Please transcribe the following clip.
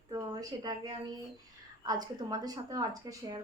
তো সেটাকে আমি আজকে তোমাদের সাথেও আজকে শেয়ার।